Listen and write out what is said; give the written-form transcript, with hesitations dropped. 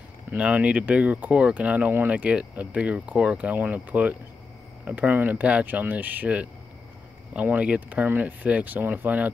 Now I need a bigger cork, and I don't want to get a bigger cork. I want to put a permanent patch on this shit. I want to get the permanent fix. I want to find out.